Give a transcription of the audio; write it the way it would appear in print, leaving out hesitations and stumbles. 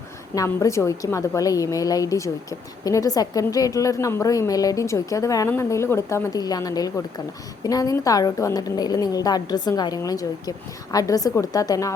Number ചോദിക്കും, അതുപോലെ email ID ചോദിക്കും. പിന്നെ ഒരു സെക്കൻഡറി ആയിട്ടുള്ളൊരു നമ്പറും ഇമെയിൽ IDയും ചോദിക്കും. അത് വേണമെന്നുണ്ടെങ്കിൽ കൊടുത്താൽ മതി, ഇല്ലാന്നുണ്ടെങ്കിൽ കൊടുക്കണ്ട. പിന്നെ അതിന് താഴോട്ട് വന്നിട്ടുണ്ടെങ്കിൽ നിങ്ങളുടെ അഡ്രസ്സും കാര്യങ്ങളും ചോദിക്കും. അഡ്രസ്സ് കൊടുത്താൽ തന്നെ.